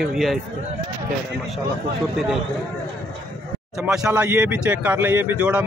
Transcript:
हुई है इस पे कह रहा है माशाल्लाह, खूबसूरती देख रहे हैं। अच्छा माशाल्लाह ये भी चेक कर लें, ये भी जोड़ा।